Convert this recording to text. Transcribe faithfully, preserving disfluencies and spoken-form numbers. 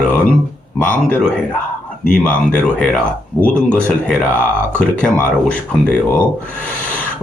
마음대로 해라. 네 마음대로 해라. 모든 것을 해라. 그렇게 말하고 싶은데요.